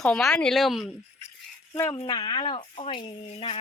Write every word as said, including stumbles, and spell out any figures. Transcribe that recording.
เขามานี่เริ่ม เริ่มหนาแล้วอ้อยหนา